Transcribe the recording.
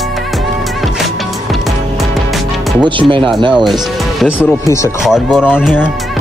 But what you may not know is this little piece of cardboard on here.